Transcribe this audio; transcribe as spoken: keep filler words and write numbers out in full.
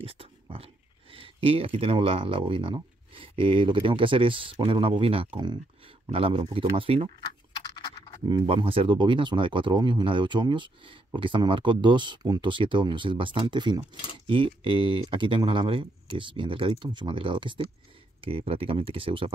Listo, vale. Y aquí tenemos la, la bobina, ¿no? Eh, lo que tengo que hacer es poner una bobina con un alambre un poquito más fino. Vamos a hacer dos bobinas, una de cuatro ohmios y una de ocho ohmios, porque esta me marcó dos punto siete ohmios, es bastante fino. Y eh, aquí tengo un alambre que es bien delgadito, mucho más delgado que este, que prácticamente que se usa para